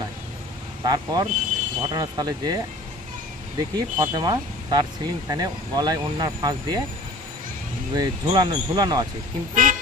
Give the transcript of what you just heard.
তারপর ঘটনাস্থলে যেয়ে দেখি ফতেমা তার সিলিং ফ্যানে গলায় ওড়নার ফাঁস দিয়ে ঝুলানো আছে, কিন্তু।